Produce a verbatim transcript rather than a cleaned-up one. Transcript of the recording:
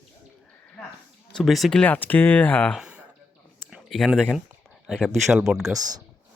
So basically আজকে এখানে দেখেন একটা বিশাল বটগাছ।